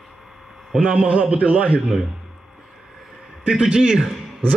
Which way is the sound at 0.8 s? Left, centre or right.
Right.